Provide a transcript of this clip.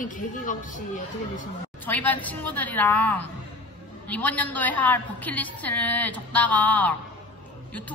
계기가 혹시 어떻게 되시나요? 저희 반 친구들이랑 이번 연도에 할 버킷리스트를 적다가 유튜브.